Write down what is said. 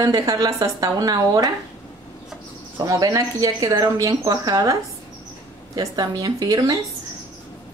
Pueden dejarlas hasta una hora. Como ven, aquí ya quedaron bien cuajadas, ya están bien firmes.